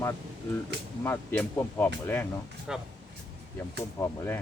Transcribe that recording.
มาเตรียมความพร้อมมื้อแลงเนาะ ครับ เตรียมความพร้อมมื้อแลง